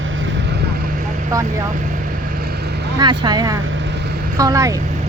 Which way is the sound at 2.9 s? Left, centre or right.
Centre.